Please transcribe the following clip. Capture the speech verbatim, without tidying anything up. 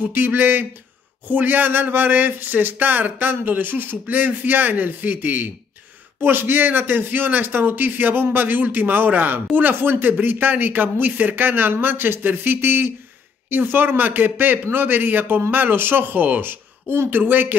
Indiscutible, Julián Álvarez se está hartando de su suplencia en el City. Pues bien, atención a esta noticia bomba de última hora. Una fuente británica muy cercana al Manchester City informa que Pep no vería con malos ojos un trueque.